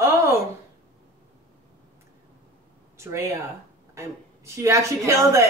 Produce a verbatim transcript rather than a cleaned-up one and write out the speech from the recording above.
Oh, Drea. I'm. She actually yeah. killed it.